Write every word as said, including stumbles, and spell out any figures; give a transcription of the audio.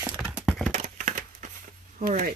All right.